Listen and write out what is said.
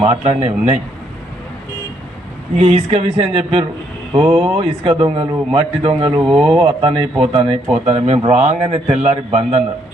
మాట్లాడినే ఉన్నాయి. ఇక ఇసుక విషయం చెప్పారు. ఓ ఇసుక దొంగలు, మట్టి దొంగలు, ఓ అత్తనే పోతానే పోతానే, మేము రాగానే తెల్లారి బంద్ అన్నారు.